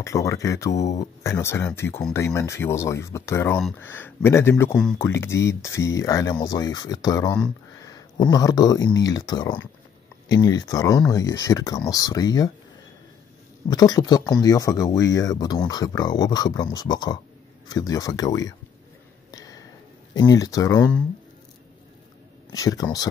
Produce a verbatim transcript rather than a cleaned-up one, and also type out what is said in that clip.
الله وبركاته. أهلا وسهلا فيكم دايما في وظائف بالطيران، بنقدم لكم كل جديد في عالم وظائف الطيران. والنهاردة النيل للطيران. النيل للطيران وهي شركة مصرية بتطلب طاقم ضيافة جوية بدون خبرة وبخبرة مسبقة في الضيافة الجوية. النيل للطيران شركة مصرية.